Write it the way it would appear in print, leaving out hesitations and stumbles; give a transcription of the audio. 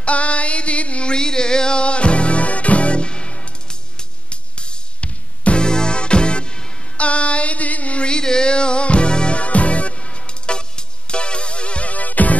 I didn't read it. I didn't read it.